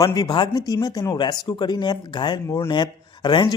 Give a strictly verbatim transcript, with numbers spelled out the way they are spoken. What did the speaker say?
One વિભાગની ટીમે તેનું રેસ્ક્યુ કરીને ઘાયલ મોરને રેન્જ.